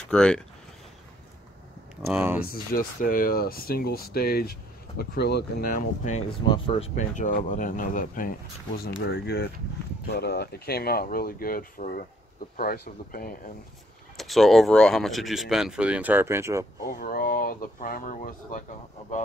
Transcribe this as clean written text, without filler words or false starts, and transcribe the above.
Great. This is just a single stage acrylic enamel paint. This is my first paint job. I didn't know that paint wasn't very good, but it came out really good for the price of the paint. And so overall, how much did you spend for the entire paint job? Overall, the primer was like about